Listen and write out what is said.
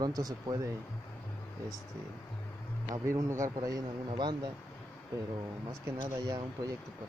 Pronto se puede abrir un lugar por ahí en alguna banda, pero más que nada ya un proyecto.